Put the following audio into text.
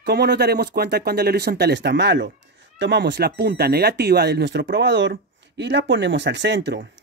¿Cómo nos daremos cuenta cuando el horizontal está malo? Tomamos la punta negativa de nuestro probador y la ponemos al centro.